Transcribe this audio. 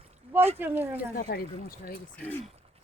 বলছি আমি। তাড়াতাড়ি মশলা হয়ে গেছে।